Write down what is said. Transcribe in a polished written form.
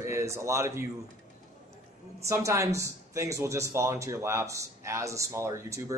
Is a lot of you, sometimes things will just fall into your laps as a smaller YouTuber.